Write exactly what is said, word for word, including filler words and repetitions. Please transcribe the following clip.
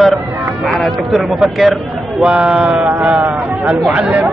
معنا الدكتور المفكر والمعلم.